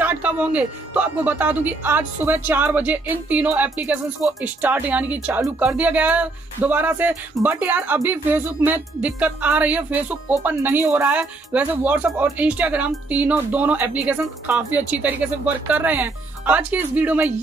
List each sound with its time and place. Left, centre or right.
0.0 s speech: centre